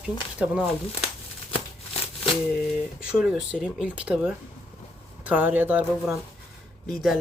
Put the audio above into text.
Kitabını aldım. Şöyle göstereyim. İlk kitabı Tarihe Darbe Vuran Liderler.